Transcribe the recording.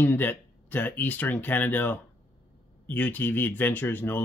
That Eastern Canada UTV Adventures no